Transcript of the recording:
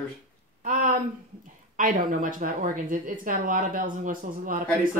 I don't know much about organs. It's got a lot of bells and whistles, a lot of How do you